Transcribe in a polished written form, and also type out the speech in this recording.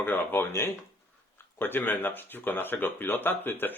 Wolniej. Kładziemy naprzeciwko naszego pilota, który też.